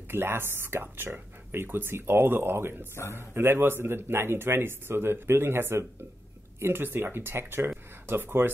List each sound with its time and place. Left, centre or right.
0.1 s speech: right